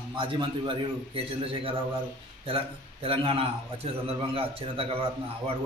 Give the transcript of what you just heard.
మాజీ మంత్రి వర్యుడు కె చంద్రశేఖరరావు గారు తెలంగాణ వచ్చిన సందర్భంగా చేనేత కళారత్న అవార్డు.